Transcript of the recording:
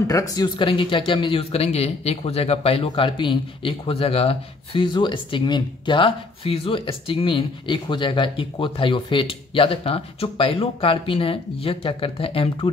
Drugs use करेंगे, क्या क्या यूज करेंगे, एक हो जाएगा पाइलोकार्पिन, एक हो जाएगा फिजोस्टिग्मिन, क्या फिजोस्टिग्मिन, एक हो जाएगा इकोथायोफेट। याद रखना जो पाइलोकार्पिन है यह क्या करता है, M2